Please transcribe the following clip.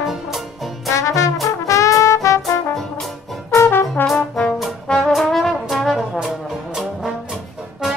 (no speech)